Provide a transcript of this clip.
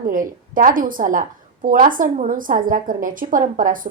मिळेल त्या दिवसाला पोळा सण म्हणून साजरा करण्याची परंपरा सुरू.